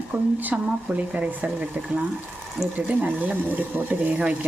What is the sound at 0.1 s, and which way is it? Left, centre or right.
Speech, right.